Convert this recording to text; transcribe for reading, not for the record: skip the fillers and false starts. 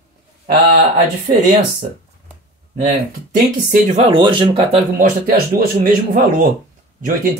A diferença, né, que tem que ser de valores, no catálogo mostra até as duas o mesmo valor, de